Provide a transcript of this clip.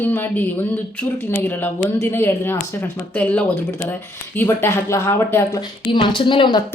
Clean ಮಾಡಿ ಒಂದು ಚೂರು ಕ್ಲೀನಾಗಿರಲ್ಲ. ಒಂದು ದಿನ 2 ದಿನ ಅಷ್ಟೇ ಫ್ರೆಂಡ್ಸ್, ಮತ್ತೆ ಎಲ್ಲ ಒದ್ರು ಬಿಡ್ತಾರೆ. ಈ ಬಟ್ಟೆ ಹಾಕ್ಲಾ, ಆ ಬಟ್ಟೆ ಹಾಕ್ಲಾ, ಈ ಮಂಚದ ಮೇಲೆ ಒಂದು 10.